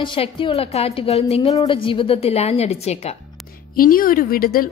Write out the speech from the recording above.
ശക്തിയുള്ള കാറ്റുകൾ നിങ്ങളുടെ ജീവിതത്തിൽ ആഞ്ഞടിച്ചേക്കാം. ഇനിയൊരു വിടുതൽ.